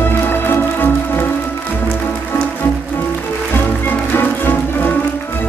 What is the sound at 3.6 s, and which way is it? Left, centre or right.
Music, left.